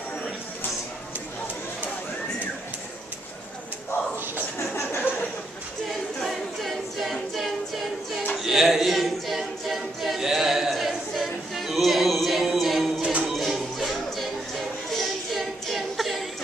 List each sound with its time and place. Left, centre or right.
6.2 s a capella: centre
13.0 s music: right
13.4 s music: centre
14.9 s a sound: centre